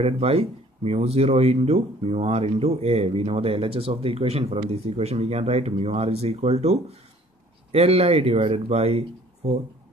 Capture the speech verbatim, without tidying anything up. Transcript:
By mu zero into mu r into A. We know the L H S of the equation. From this equation we can write mu r is equal to L I divided by four.